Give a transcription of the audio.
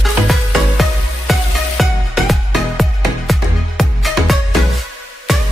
(no speech)